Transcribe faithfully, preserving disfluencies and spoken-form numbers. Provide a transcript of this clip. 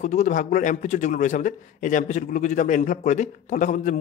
ক্ষুদ্র ক্ষুদ্র ভাগগুলোর অ্যাম্পলিটিউড যেগুলো রয়েছে আমাদের, এই যে অ্যাম্পলিটিউডগুলোকে যদি আমরা এনভেলপ করে দিই, তাহলে দেখো আমাদের।